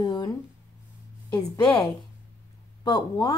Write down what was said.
Is big, but